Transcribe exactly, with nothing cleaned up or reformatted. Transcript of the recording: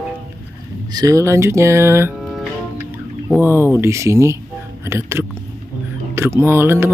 Selanjutnya, wow, di sini ada truk truk molen teman.